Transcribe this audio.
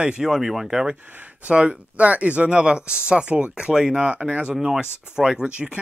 You owe me one, Gary. So that is another subtle cleaner, and it has a nice fragrance. You